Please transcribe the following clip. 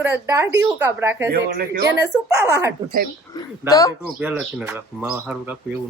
દાઢી હું કામ રાખે છે? એવું નથી હો. એને છુપાવા હાટું થાય. તો દાઢી તો હું પહેલેથી જ રાખું, માવા સારું રાખું એવું.